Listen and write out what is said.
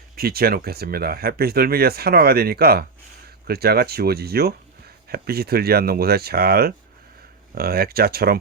비치해 놓겠습니다. 햇빛이 들면 이제 산화가 되니까 글자가 지워지죠. 햇빛이 들지 않는 곳에 잘 액자처럼.